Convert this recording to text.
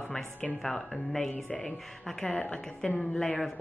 My skin felt amazing, like a thin layer of